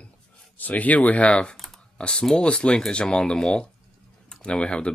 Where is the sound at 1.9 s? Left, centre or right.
Left.